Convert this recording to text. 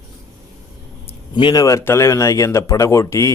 மீனவர் தலைவனாகிய அந்த படகோட்டி